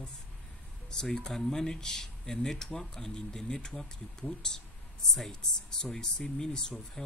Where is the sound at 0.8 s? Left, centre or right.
Centre.